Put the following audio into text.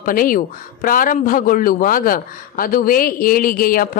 ಪ್ರಾರಂಭಗೊಳ್ಳುವಾಗ ಅದುವೇ ಏಳಿಗೆಯ.